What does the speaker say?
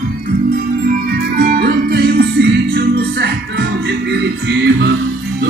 Plantei um sítio no sertão de Piritiba.